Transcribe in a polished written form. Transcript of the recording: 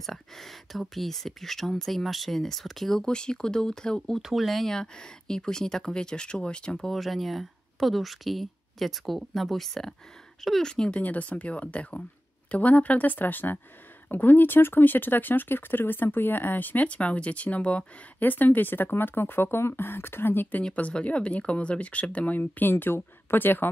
Te opisy piszczącej maszyny, słodkiego głosiku do utulenia i później taką, wiecie, z czułością położenie poduszki dziecku na buźce, żeby już nigdy nie dostąpiło oddechu. To było naprawdę straszne. Ogólnie ciężko mi się czyta książki, w których występuje śmierć małych dzieci, no bo jestem, wiecie, taką matką kwoką, która nigdy nie pozwoliłaby nikomu zrobić krzywdy moim pięciu pociechom.